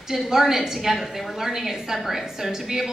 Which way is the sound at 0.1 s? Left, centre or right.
Centre.